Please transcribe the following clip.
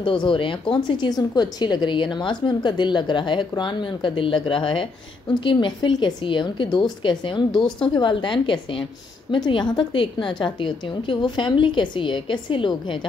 अंदोज़ हो रहे हैं, कौन सी चीज़ उनको अच्छी लग रही है, नमाज में उनका दिल लग रहा है, कुरान में उनका दिल लग रहा है, उनकी महफ़िल कैसी है, उनके दोस्त कैसे हैं, उन दोस्तों के वालिदैन कैसे हैं। मैं तो यहाँ तक देखना चाहती होती हूँ कि वो फैमिली कैसी है, कैसे लोग हैं।